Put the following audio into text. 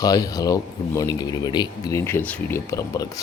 Hi, hello, good morning everybody. Green Shells video పరంపరకు.